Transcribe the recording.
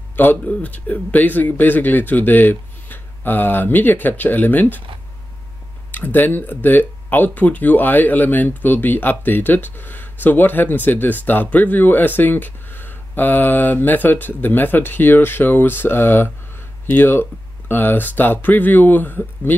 Or basically to the MediaCapture element. Then the output UI element will be updated. So what happens in the start preview async method? The method here shows start preview.